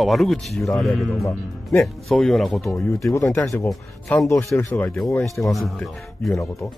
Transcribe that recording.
悪口言うのはあれやけど、まあね、そういうようなことを言うということに対してこう賛同してる人がいて応援してますっていうようなこと。